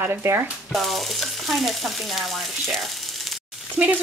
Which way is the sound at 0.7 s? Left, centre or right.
Centre.